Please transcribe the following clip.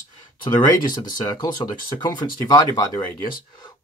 to the radius of the circle, so the circumference divided by the radius,